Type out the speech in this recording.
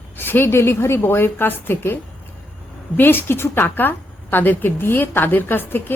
সেই ডেলিভারি বয়ের কাছ থেকে বেশ কিছু টাকা তাদেরকে দিয়ে তাদের কাছ থেকে।